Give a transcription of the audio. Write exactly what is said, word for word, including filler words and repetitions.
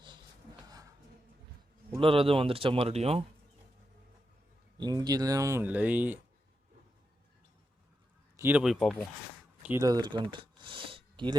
உள்ளார எதுவும் வந்துருச்சா மறுபடியும்? இங்கேயும் இல்லை. கீழே போய் பார்ப்போம், கீழே எது இருக்கான்ட்டு. கீழே.